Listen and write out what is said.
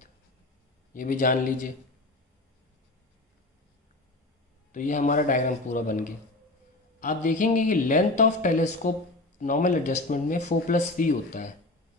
ये भी जान लीजिए। तो ये हमारा डायग्राम पूरा बन गया। आप देखेंगे कि length of telescope normal adjustment में 4 + V होता है।